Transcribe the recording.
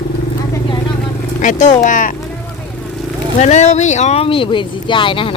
ไอ้โต้ว่า เมื่อเลยว่ามี อ๋อ มีบ่เห็นสิจ่ายนะ